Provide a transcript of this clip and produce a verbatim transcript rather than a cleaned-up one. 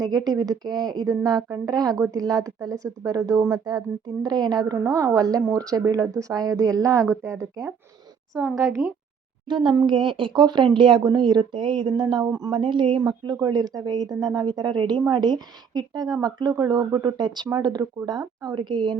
Negative ಇದಕ್ಕೆ. ಇದನ್ನು ಕಂಡರೆ ಆಗೋದಿಲ್ಲ, ಅದು ತಲೆ ಸುತ್ತು ಬರೋದು, ಮತ್ತು ಅದನ್ನ ತಿಂದರೆ ಏನಾದ್ರೂ ಅವು ಅಲ್ಲೇ ಮೂರ್ಛೆ ಬೀಳೋದು, ಸಾಯೋದು ಎಲ್ಲ ಆಗುತ್ತೆ ಅದಕ್ಕೆ. ಸೊ ಹಂಗಾಗಿ ಇದು ನಮಗೆ ಎಕೋ ಫ್ರೆಂಡ್ಲಿ ಆಗೂ ಇರುತ್ತೆ. ಇದನ್ನು ನಾವು ಮನೇಲಿ ಮಕ್ಳುಗಳಿರ್ತವೆ, ಇದನ್ನು ನಾವು ಈ ಥರ ರೆಡಿ ಮಾಡಿ ಇಟ್ಟಾಗ ಮಕ್ಳುಗಳು ಹೋಗ್ಬಿಟ್ಟು ಟಚ್ ಮಾಡಿದ್ರು ಕೂಡ ಅವರಿಗೆ ಏನು.